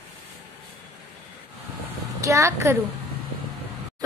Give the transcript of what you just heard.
क्या करूं?